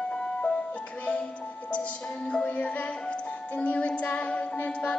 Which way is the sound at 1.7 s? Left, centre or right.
Left.